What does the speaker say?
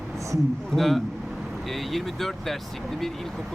Burada 24 derslikli bir ilkokul.